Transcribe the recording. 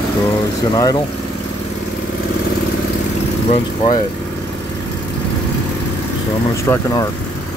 So it's in idle. Runs quiet. So I'm going to strike an arc.